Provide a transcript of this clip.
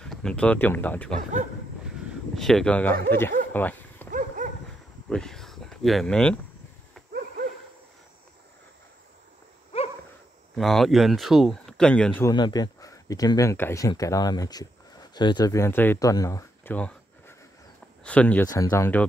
我们做到电到就够。谢谢各位，再见，拜拜。喂，月明。然后远处更远处那边已经变改线，改到那边去，所以这边这一段呢，就顺理成章就。